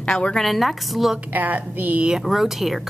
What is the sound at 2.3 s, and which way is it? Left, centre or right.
Speech, centre.